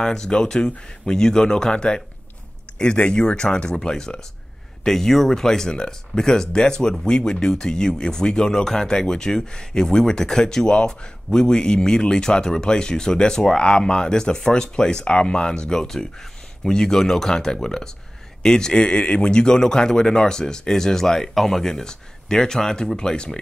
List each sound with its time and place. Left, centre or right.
0.0 s speech: centre